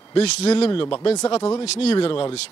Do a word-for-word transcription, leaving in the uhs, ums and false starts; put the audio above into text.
beş yüz elli milyon. Bak ben size katadığın için iyi bilirim kardeşim.